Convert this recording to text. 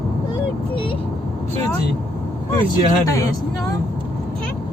富士。富士あるよ。 Jest, no.